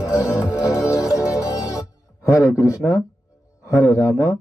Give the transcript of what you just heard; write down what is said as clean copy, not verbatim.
Hare Krishna, Hare Rama.